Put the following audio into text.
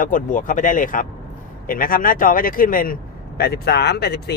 เรากดบวกเข้าไปได้เลยครับ เห็นไหมครับหน้าจอก็จะขึ้นเป็น 83 84